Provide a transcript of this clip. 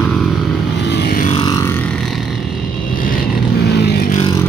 (no speech)